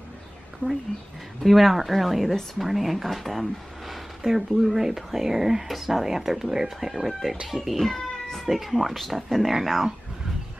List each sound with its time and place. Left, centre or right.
0.6 s speech: right
1.4 s speech: centre
8.5 s speech: centre